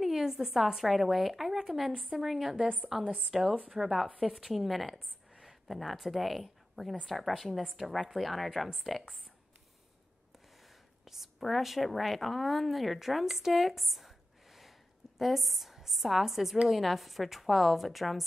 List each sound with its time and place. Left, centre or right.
0.0 s a woman's voice: centre
0.8 s a woman's voice: centre
3.0 s a woman's voice: right
3.7 s a woman's voice: centre
11.1 s a sound: centre
11.4 s a woman's voice: centre